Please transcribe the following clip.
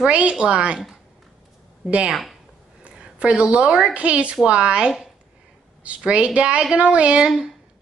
Straight line down. For the lowercase y, straight diagonal in,